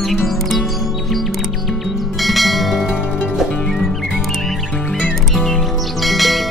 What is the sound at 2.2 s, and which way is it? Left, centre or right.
Music, centre.